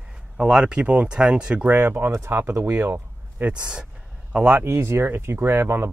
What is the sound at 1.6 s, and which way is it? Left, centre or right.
Speech, right.